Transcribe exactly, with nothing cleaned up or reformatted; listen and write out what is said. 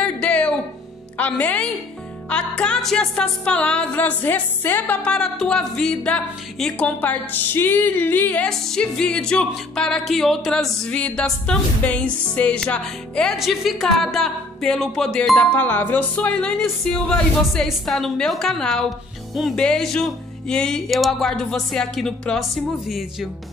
Perdeu. Amém? Acate estas palavras, receba para a tua vida e compartilhe este vídeo para que outras vidas também sejam edificadas pelo poder da palavra. Eu sou a Elaine Silva e você está no meu canal. Um beijo e eu aguardo você aqui no próximo vídeo.